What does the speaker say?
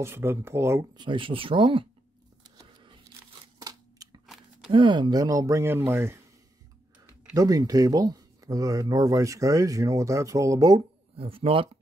So it doesn't pull out. It's nice and strong. And then I'll bring in my dubbing table for the Norvise guys. You know what that's all about. If not,